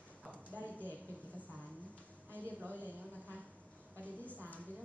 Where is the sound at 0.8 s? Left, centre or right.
Right.